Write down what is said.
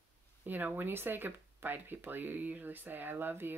You know, when you say goodbye to people, you usually say, I love you.